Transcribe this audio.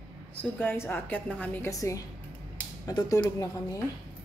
So guys, aakyat na kami kasi matutulog na kami.